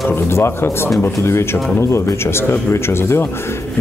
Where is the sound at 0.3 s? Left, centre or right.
Left.